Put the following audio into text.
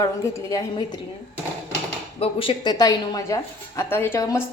काढून घेतलेली आहे मैत्रिणी. बघू शकते ताईनो माझ्या. आता ह्याच्यावर मस्त.